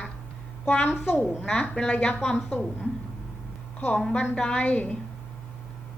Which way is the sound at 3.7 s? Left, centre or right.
Left.